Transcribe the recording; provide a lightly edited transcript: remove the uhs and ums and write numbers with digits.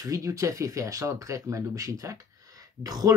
فيديو تافه فيه 10 دقائق ما عنده باش ينفعك. دخل.